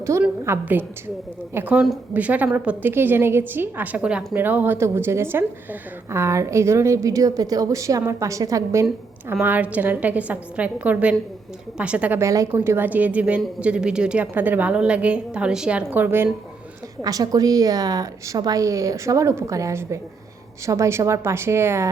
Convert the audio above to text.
নতুন আপডেট। এখন বিষয়টা আমরা প্রত্যেকেই জেনে গেছি, আশা করি আপনারাও হয়তো বুঝে গেছেন। আর এই ধরনের ভিডিও পেতে অবশ্যই আমার পাশে থাকবেন, আমার চ্যানেলটাকে সাবস্ক্রাইব করবেন, পাশে থাকা বেল আইকনটি বাজিয়ে দিবেন। যদি ভিডিওটি আপনাদের ভালো লাগে তাহলে শেয়ার করবেন। আশা করি সবাই সবার উপকারে আসবে, সবাই সবার পাশে।